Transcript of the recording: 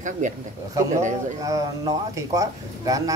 Khác biệt không thầy? Không, nó thì có.